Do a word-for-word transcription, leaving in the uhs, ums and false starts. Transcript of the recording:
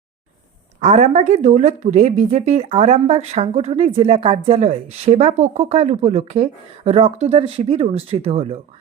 আরামবাগের দৌলতপুরে বিজেপির আরামবাগ সাংগঠনিক জেলা কার্যালয়ে সেবা পক্ষকাল উপলক্ষে রক্তদান শিবির অনুষ্ঠিত হলো।